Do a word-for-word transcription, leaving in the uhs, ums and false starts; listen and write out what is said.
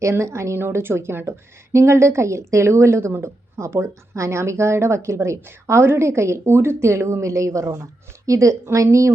എന്ന് അനിയനോട് ചോദിക്കും കേട്ടോ. നിങ്ങളുടെ കയ്യിൽ തെളിവ് വല്ലതുമുണ്ടോ? അപ്പോൾ അനാമികയുടെ വക്കീൽ പറയും, അവരുടെ കയ്യിൽ ഒരു തെളിവുമില്ല your honour. ഇത് അനി.